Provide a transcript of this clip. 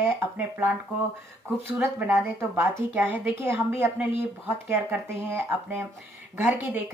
अपने प्लांट को खूबसूरत बना दे तो बात ही क्या है। देखिए, हम भी अपने लिए बहुत केयर करते हैं, अपने घर की देख।